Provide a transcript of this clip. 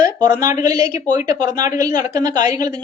പുറംനാടുകളിലേക്ക് പോയിട്ട് പുറംനാടുകളിൽ നടക്കുന്ന കാര്യങ്ങൾ.